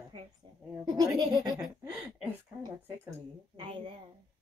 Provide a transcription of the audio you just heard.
Person. Yeah, but it's kind of tickly. I know.